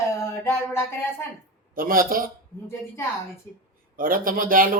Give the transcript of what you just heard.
દાળ વડા કર્યા છે ને. તમે હતા? હું તેથી ક્યાં આવે છે? અરે, તમે દાળ.